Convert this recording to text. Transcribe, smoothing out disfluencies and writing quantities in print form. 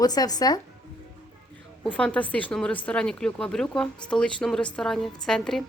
Оце все у фантастичному ресторані Клюква Брюква, в столичному ресторані в центрі.